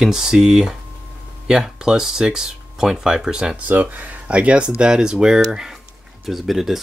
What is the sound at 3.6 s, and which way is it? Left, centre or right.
Speech, right.